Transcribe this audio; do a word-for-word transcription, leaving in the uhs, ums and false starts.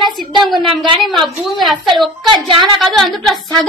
సిద్ధంగా ఉన్నాం. కానీ మా భూమి అస్సలు ఒక్క జాన కాదు, అందులో సగం.